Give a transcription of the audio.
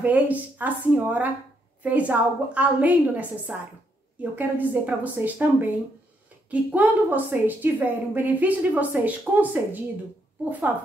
Vez a senhora fez algo além do necessário. E eu quero dizer para vocês também que quando vocês tiverem o benefício de vocês concedido, por favor,